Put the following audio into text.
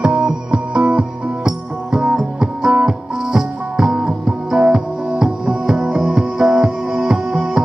(no speech)